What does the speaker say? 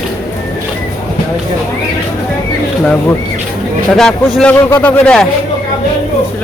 কাকা কুশলাগুড় কত করে?